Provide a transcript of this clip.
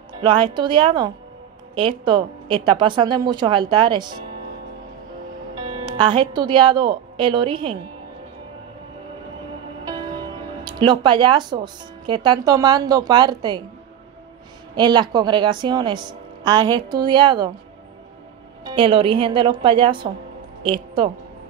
¿Lo has estudiado? Esto está pasando en muchos altares. ¿Has estudiado el origen? Los payasos que están tomando parte en las congregaciones. ¿Has estudiado el origen de los payasos? Esto.